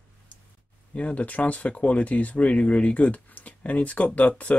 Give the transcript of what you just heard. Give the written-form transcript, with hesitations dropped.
Yeah, the transfer quality is really, really good, and it's got that